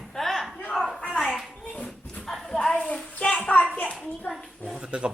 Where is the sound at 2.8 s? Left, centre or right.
Left.